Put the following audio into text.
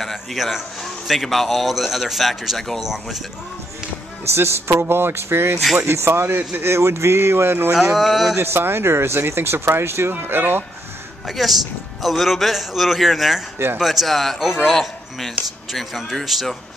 You gotta think about all the other factors that go along with it. Is this pro ball experience what you thought it would be when you signed, or has anything surprised you at all? I guess a little bit, a little here and there. Yeah. But overall, I mean, it's a dream come true still.